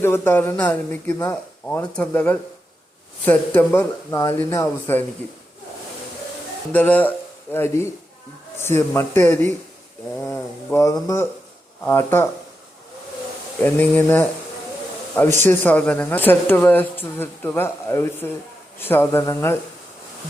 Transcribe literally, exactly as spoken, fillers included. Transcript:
ഇരുപത്താറിന് ആരംഭിക്കുന്ന ഓണച്ചന്തകൾ സെപ്റ്റംബർ നാലിന് അവസാനിക്കും. അന്തര അരി, മട്ടയരി, ഗോതമ്പ് ആട്ട എന്നിങ്ങനെ അവശ്യ സാധനങ്ങൾ, എക്സെട്ര എക്സെട്ര അവശ്യ സാധനങ്ങൾ.